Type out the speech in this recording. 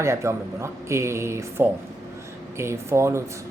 တွေကပြောမယ်ပေါ့နော် A4 A4 လို့။